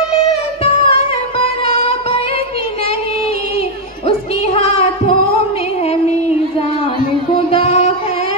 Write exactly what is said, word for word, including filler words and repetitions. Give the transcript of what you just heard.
मिलता है बराबर की नहीं, उसकी हाथों में है मीज़ान खुदा।